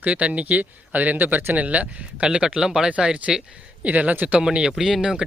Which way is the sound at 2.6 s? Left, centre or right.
Centre.